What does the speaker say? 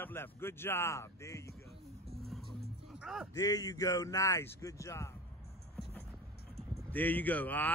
Left. Good job. There you go. There you go. Nice. Good job. There you go. All